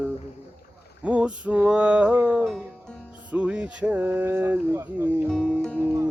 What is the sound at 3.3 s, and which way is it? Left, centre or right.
Music, right.